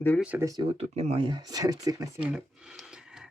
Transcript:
Дивлюся, десь його тут немає серед цих насінинок.